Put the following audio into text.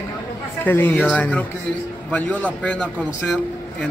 Qué lindo, Dani. Y eso creo que valió la pena conocer.